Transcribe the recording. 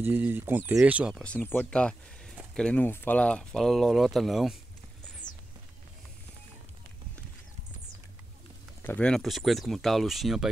De contexto, rapaz. Você não pode estar querendo falar lorota, não. Tá vendo por 50 como tá a luxinha, rapaz?